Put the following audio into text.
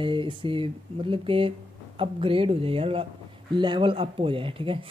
इससे मतलब कि अपग्रेड हो जाए यार, लेवल अप हो जाए, ठीक है।